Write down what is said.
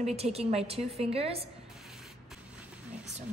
I'm gonna be taking my two fingers.